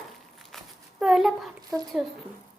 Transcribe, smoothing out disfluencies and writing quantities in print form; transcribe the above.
Böyle patlatıyorsun.